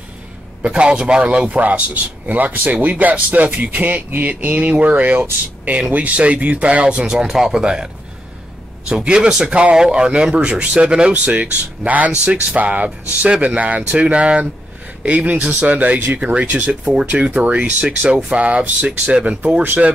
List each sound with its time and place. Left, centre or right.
0.6 s speech: right
11.3 s speech: right